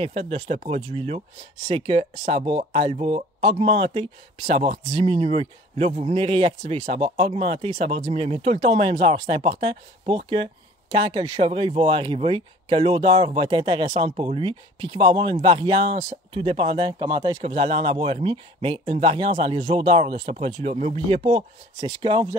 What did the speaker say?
Fait de ce produit-là, c'est que elle va augmenter, puis ça va diminuer. Là, vous venez réactiver, ça va augmenter, ça va diminuer, mais tout le temps aux mêmes heures. C'est important pour que quand que le chevreuil va arriver, que l'odeur va être intéressante pour lui, puis qu'il va avoir une variance, tout dépendant comment est-ce que vous allez en avoir mis, mais une variance dans les odeurs de ce produit-là. Mais n'oubliez pas, c'est ce que vous